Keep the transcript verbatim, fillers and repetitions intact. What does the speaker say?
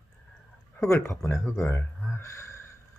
흙을 파보네, 흙을. 아.